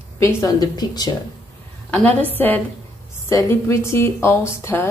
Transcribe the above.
Based on the picture. Another said, Celebrity All-Star.